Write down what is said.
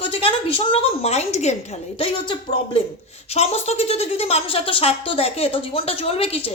করছে কেন? ভীষণ রকম মাইন্ড গেম খেলে, এটাই হচ্ছে প্রবলেম। সমস্ত কিছুতে যদি মানুষ এত স্বার্থ দেখে তো জীবনটা চলবে কিসে?